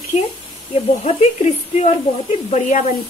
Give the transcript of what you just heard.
देखिए ये बहुत ही क्रिस्पी और बहुत ही बढ़िया बनती।